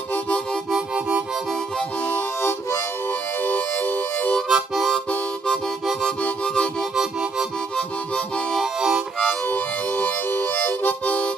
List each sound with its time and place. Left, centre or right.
2.0 s harmonica: left
3.4 s harmonica: left
4.5 s harmonica: centre
6.2 s music: centre
9.3 s harmonica: left